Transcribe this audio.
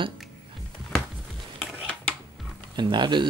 And that is